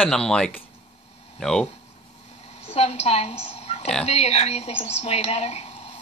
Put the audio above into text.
And I'm like, no. Sometimes. Yeah. The video game music is way better.